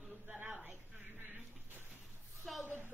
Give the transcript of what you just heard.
That I like. So with